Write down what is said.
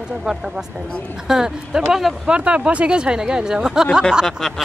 चाहिँ व्रत बस्दैनौँ, तर व्रत बसेकै छैन क्या अहिलेसम्म।